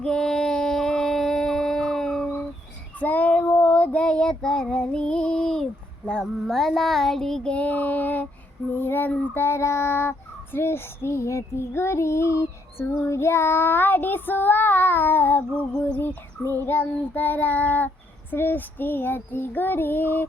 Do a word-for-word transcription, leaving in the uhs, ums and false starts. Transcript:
ಸರ್ವೋದಯ ತರಲಿ ನಮ್ಮ ನಾಡಿಗೆ. ನಿರಂತರ ಸೃಷ್ಟಿಯ ತಿಗುರಿ ಸೂರ್ಯಾಡಿಸುವ ಬುಗುರಿ, ನಿರಂತರ ಸೃಷ್ಟಿಯ ತಿಗುರಿ.